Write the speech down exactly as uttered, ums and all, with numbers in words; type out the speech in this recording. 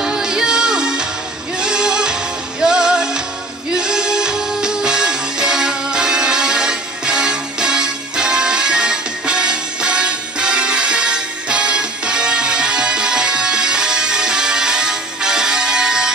You, New York, New York.